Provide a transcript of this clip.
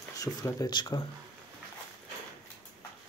Szufladeczka.